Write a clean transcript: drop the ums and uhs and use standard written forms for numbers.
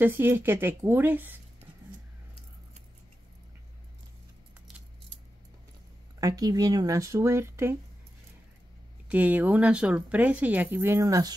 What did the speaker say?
Sé si es que te cures. Aquí viene una suerte. Te llegó una sorpresa y aquí viene una